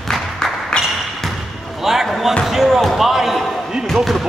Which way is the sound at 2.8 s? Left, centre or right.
Centre.